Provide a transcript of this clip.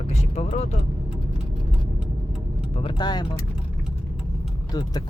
Показчик повороту. Повертаємо. Тут також.